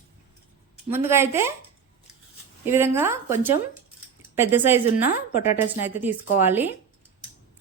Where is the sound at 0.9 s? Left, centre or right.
Centre.